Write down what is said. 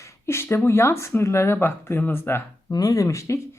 İşte bu yan sınırlara baktığımızda ne demiştik?